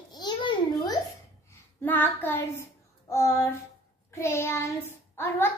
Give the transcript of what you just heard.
Even lose markers or crayons or.